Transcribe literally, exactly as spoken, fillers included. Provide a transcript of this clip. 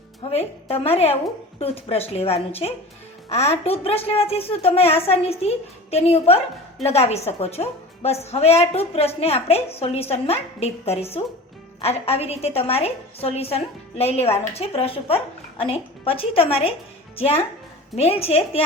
હવે તમારે આવું ટૂથબ્રશ લેવાનું છે. આ ટૂથબ્રશ લેવાથી શું, તમે આસાનીથી તેની ઉપર લગાવી શકો છો. બસ, હવે આ ટૂથબ્રશને આપણે સોલ્યુશનમાં ડીપ કરીશું. આ આવી રીતે તમારે સોલ્યુશન લઈ લેવાનું છે બ્રશ ઉપર અને પછી તમારે જ્યાં મેલ છે ત્યાં.